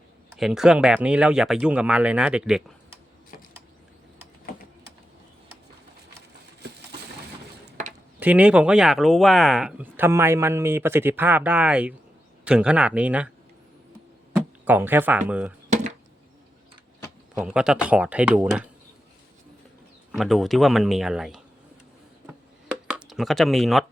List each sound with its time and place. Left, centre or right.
0.3 s speech: centre
6.6 s a sound: right
8.2 s speech: centre
14.3 s a sound: centre
15.3 s speech: centre
17.4 s speech: centre
20.1 s speech: centre
22.9 s speech: centre